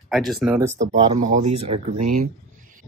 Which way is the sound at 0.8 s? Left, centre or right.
Right.